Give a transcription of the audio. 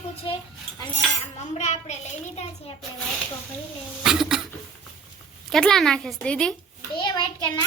છે અને આ મમરા આપણે લઈ લીધા છે. આપણે વાટકો ભરી લઈએ. કેટલા નાખેસ દીદી? બે વાટકા.